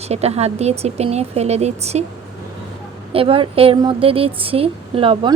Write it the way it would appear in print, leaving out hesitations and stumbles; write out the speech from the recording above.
সেটা হাত দিয়ে চিপে নিয়ে ফেলে দিচ্ছি। এবার এর মধ্যে দিচ্ছি লবণ।